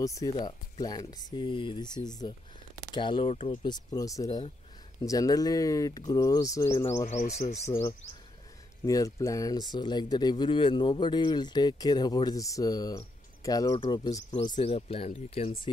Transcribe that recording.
Procera plant. See, this is the Calotropis procera. Generally, it grows in our houses near plants like that everywhere. Nobody will take care about this Calotropis procera plant. You can see.